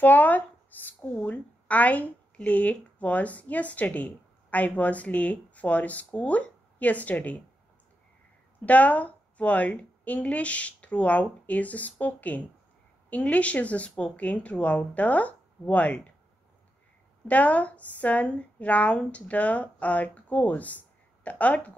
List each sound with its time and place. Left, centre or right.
0.0 s a sound: left
1.2 s speech: centre
8.5 s a woman's voice: centre
17.3 s a woman's voice: centre